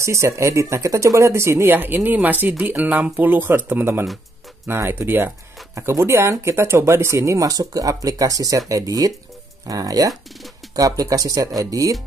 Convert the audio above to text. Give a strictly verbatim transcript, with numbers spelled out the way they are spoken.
Set Edit. Nah, kita coba lihat di sini ya, ini masih di enam puluh hertz teman-teman. Nah, itu dia. Nah, kemudian kita coba di sini masuk ke aplikasi Set Edit. Nah, ya, ke aplikasi Set Edit.